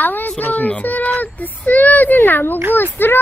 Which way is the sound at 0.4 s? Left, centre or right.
Left.